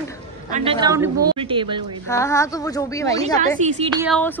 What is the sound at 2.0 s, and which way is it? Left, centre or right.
A woman's voice, centre.